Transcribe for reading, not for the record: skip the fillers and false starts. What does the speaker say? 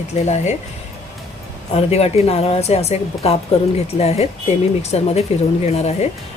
घेतलेला आहे. अर्धी वाटी नारळाचे असे काप करून घेतले आहेत, ते मी मिक्सरमध्ये फिरवून घेणार आहे.